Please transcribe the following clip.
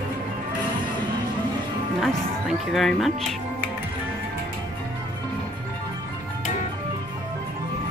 Nice, thank you very much.